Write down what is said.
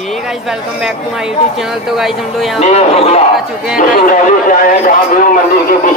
Hey guys, welcome back to my YouTube channel. तो guys हम लोग यहाँ आ चुके हैं। से आए हैं जहाँ मंदिर के।